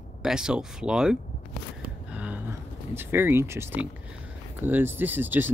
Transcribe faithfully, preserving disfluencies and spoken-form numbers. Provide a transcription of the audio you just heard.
Basalt flow. Uh, it's very interesting because this is just